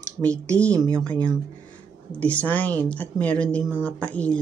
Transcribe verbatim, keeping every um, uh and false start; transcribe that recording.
May theme yung kanyang design at meron ding mga pailaw.